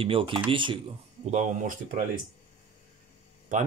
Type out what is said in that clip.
Мелкие вещи, куда вы можете пролезть.